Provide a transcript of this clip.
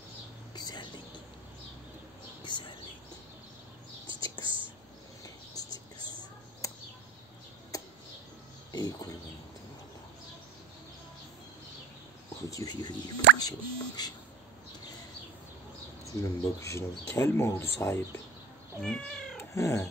Güzellik. Güzellik. Cici kız. Cici kız. Ey kurban oldum valla. Oy oy oy, bakışa bak bakışa. Şunun bakışına bak. Kel mi oldu sahip? Hı? He.